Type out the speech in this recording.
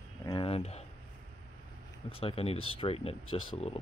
And looks like I need to straighten it just a little